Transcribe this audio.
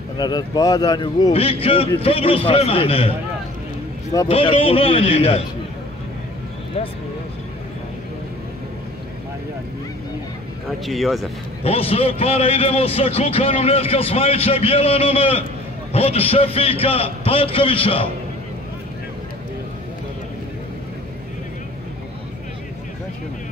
Na razbadanju Vuk Bik dobro spreman. Slabo dobro uhranjen. Znači Jozef. Posle ovog para idemo sa Kukanom Netka Smajića i Bjelanom od Šefika Patkovića.